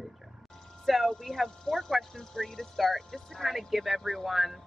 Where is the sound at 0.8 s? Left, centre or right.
Centre.